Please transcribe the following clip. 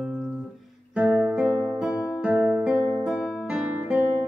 (no speech)